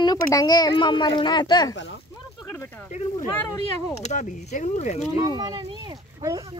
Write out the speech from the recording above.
नु पढ़ेंगे मामा रोना है तो। पकड़ बेटा। मार हो रही हो। बता भी टेकनूर रहे। मामा ने नहीं।